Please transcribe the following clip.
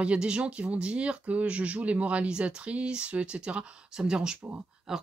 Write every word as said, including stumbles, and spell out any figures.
Il y a des gens qui vont dire que je joue les moralisatrices, et cetera. Ça me dérange pas, hein. Alors